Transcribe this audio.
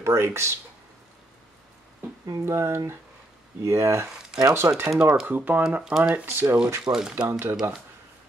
Breaks. And then, yeah. I also had a $10 coupon on it, so which brought it down to about